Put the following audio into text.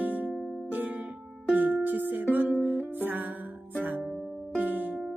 1, 2, G7, 4, 3, 2.